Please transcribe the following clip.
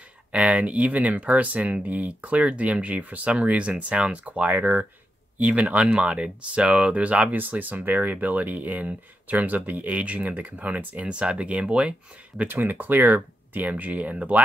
And even in person, the clear DMG for some reason sounds quieter, even unmodded. So there's obviously some variability in terms of the aging of the components inside the Game Boy between the clear DMG and the black.